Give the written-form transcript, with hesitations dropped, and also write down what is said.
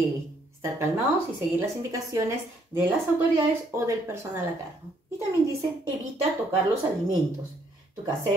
Estar calmados y seguir las indicaciones de las autoridades o del personal a cargo. Y también dice, evita tocar los alimentos. Tu casero.